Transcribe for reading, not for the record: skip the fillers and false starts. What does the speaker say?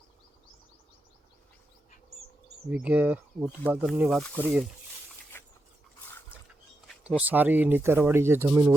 વીઘે ઉત્પાદનની વાત કરીએ તો સારી નીતરવાળી જે જમીન હોય.